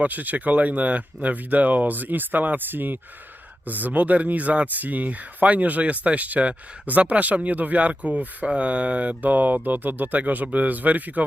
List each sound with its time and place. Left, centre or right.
0.0 s speech: right